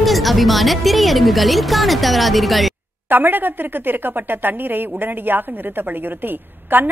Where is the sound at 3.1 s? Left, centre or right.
Right.